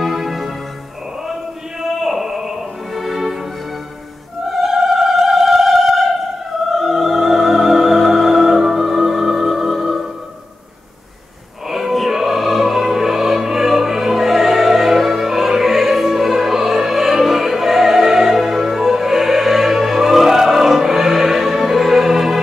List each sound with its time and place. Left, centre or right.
0.0 s music: centre
4.5 s opera: centre
4.7 s music: centre
6.7 s opera: centre
11.7 s music: centre